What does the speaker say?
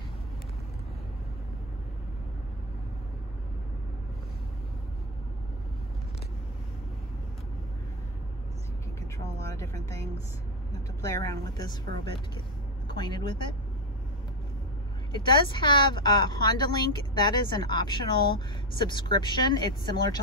So you can control a lot of different things. You have to play around with this for a bit to get acquainted with it. It does have a HondaLink. That is an optional subscription. It's similar to